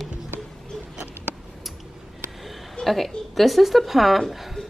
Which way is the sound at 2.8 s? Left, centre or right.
Centre.